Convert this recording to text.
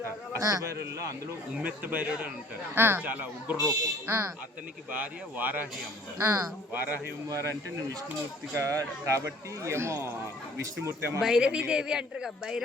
అష్టభైరవుల్లో అందులో ఉమ్మెత్త భైరవుడు అని అంటారు. చాలా ఉగ్ర రూపం. అతనికి భార్య వారాహి అమ్మవారు. వారాహి అమ్మవారు అంటే నేను విష్ణుమూర్తిగా కాబట్టి ఏమో విష్ణుమూర్తి ఏమో. భైరవి దేవి అంటారు.